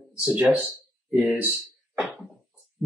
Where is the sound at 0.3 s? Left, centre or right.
Centre.